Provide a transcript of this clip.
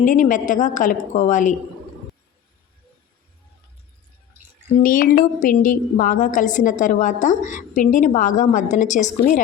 పిండిని మెత్తగా కలుపుకోవాలి. నీళ్లు పిండి బాగా కలిసిన తరువాత పిండిని బాగా మద్దన చేసుకుని.